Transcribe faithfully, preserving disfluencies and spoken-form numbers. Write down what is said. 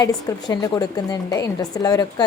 ഡിസ്ക്രിപ്ഷനിൽ കൊടുക്കുന്നുണ്ട്. ഇൻട്രസ്റ്റ് ഉള്ളവരൊക്കെ.